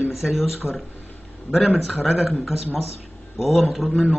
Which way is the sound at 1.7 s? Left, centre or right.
Centre.